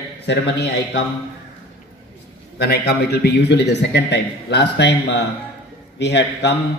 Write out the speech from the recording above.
Ceremony, when I come, it will be usually the second time. Last time we had come.